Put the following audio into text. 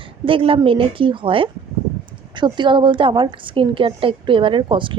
দেখলাম মেনে কি হয়। সত্যি কথা বলতে আমার স্কিন কেয়ারটা একটু এবারের কস্টলি।